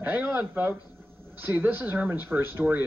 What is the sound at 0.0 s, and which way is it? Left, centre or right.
A man's voice, right.